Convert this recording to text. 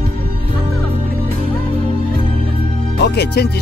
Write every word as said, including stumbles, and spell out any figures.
オッケー、チェンジ。